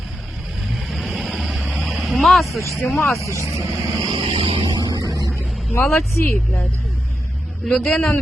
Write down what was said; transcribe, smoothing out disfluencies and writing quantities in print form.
В масочці, в масочці. Молодці, блядь. Людина.